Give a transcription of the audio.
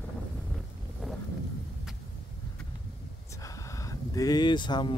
자, 내삼.